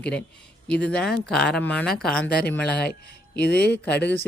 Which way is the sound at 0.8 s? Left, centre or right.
Centre.